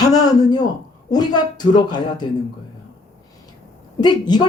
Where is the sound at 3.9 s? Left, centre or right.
Centre.